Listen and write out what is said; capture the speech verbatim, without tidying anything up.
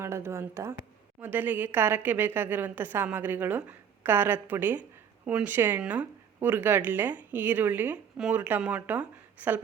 ಮಾಡೋದು ಅಂತ. ಮೊದಲಿಗೆ ಖಾರಕ್ಕೆ ಬೇಕಾಗಿರುವಂಥ ಸಾಮಗ್ರಿಗಳು: ಖಾರದ ಪುಡಿ, ಹುಣಸೆಹಣ್ಣು, ಹುರ್ಗಡ್ಲೆ, ಈರುಳ್ಳಿ, ಮೂರು ಟೊಮೊಟೊ, ಸ್ವಲ್ಪ.